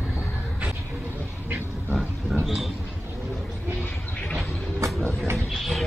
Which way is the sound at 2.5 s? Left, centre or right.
Centre.